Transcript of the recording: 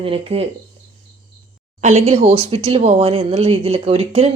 നിനക്ക് അല്ലെങ്കിൽ ഹോസ്പിറ്റലിൽ പോകാൻ എന്നുള്ള രീതിയിലൊക്കെ. ഒരിക്കലും.